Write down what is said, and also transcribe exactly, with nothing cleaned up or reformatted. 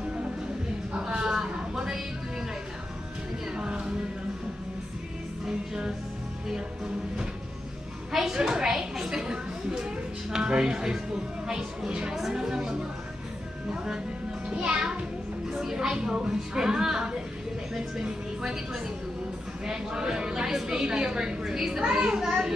Uh, what are you doing right now? Ano ginagawa? Uh, ano lang. I'm just stay at home. High school, right? High school. Very high school. High school. Ano na mag- mag-graduate na ako. Yeah. This year? I hope. Ah, twenty twenty-two. twenty twenty-two. Graduate. Like the baby of our group. He's the baby.